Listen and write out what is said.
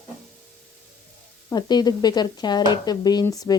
ಮತ್ತು ಇದಕ್ಕೆ ಬೇಕಾದ್ರೆ ಕ್ಯಾರೆಟ್, ಬೀನ್ಸ್.